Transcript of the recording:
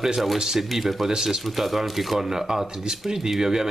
Presa USB per poter essere sfruttato anche con altri dispositivi. Ovviamente.